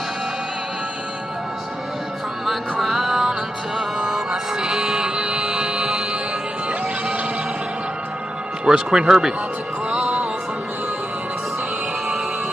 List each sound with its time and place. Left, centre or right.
2.4 s music: centre; by 5.5 s right
5.5 s music: centre
8.6 s speech: centre
9.0 s speech: centre